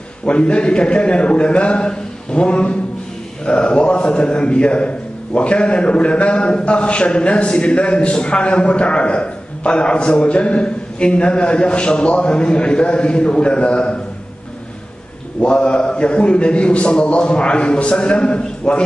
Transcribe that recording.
ولذلك كان العلماء هم ورثة الأنبياء، وكان العلماء أخشى الناس لله سبحانه وتعالى. قال عز وجل: إنما يخشى الله من عباده العلماء. ويقول النبي صلى الله عليه وسلم: وإن